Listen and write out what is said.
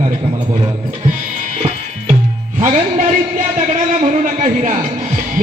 कार्यक्रमाला बोलवा. हागंदारीतल्या दगडाला म्हणू नका हिरा.